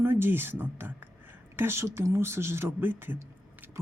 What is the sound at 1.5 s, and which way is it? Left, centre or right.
Speech, right.